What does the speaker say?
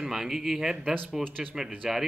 मांगी गई है। 10 पोस्ट इसमें जारी।